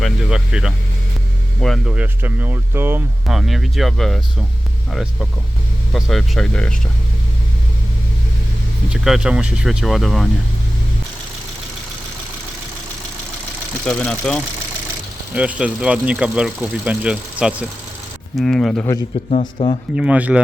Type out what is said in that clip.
Będzie za chwilę. Błędów jeszcze multum. O, nie widzi ABS-u, ale spoko. To sobie przejdę jeszcze. I ciekawe, czemu się świeci ładowanie. I co wy na to? Jeszcze z 2 dni kabelków i będzie cacy. Dobra, dochodzi 15. Nie ma źle.